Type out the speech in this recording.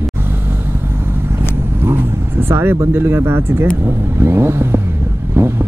तो सारे बंदे लोग यहाँ पे आ चुके हैं।